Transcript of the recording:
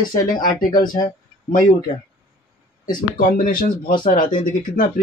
Selling articles हैं मयूर के। इसमें कॉम्बिनेशंस बहुत सारे आते हैं। देखिए कितना।